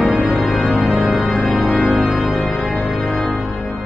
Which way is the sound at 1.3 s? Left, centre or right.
Centre.